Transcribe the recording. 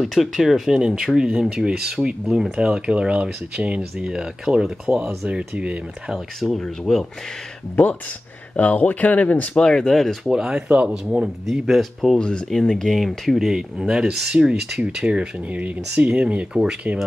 Took Terrafin and treated him to a sweet blue metallic color. Obviously changed the color of the claws there to a metallic silver as well. But what kind of inspired that is what I thought was one of the best poses in the game to date, and that is Series 2 Terrafin here. You can see him. He, of course, came out